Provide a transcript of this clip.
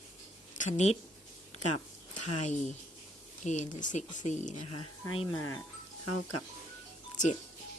คณิต กับไทย A intersect C นะคะ ให้มาเท่ากับ 7